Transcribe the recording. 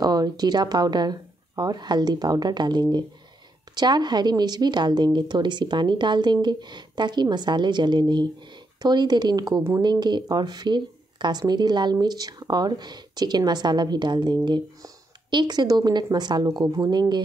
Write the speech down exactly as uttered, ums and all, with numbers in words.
और जीरा पाउडर और हल्दी पाउडर डालेंगे। चार हरी मिर्च भी डाल देंगे। थोड़ी सी पानी डाल देंगे ताकि मसाले जले नहीं। थोड़ी देर इनको भूनेंगे और फिर काश्मीरी लाल मिर्च और चिकन मसाला भी डाल देंगे। एक से दो मिनट मसालों को भूनेंगे।